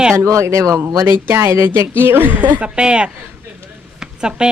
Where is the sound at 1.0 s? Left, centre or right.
Right.